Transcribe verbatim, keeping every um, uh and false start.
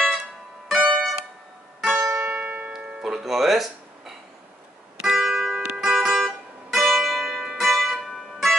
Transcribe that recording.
Por última vez.